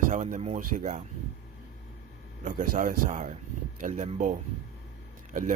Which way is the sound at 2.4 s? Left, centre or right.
Right.